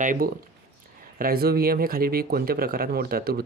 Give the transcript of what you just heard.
Rhizobium हे खालीलपैकी कोणत्या प्रकारात मोडतात? तर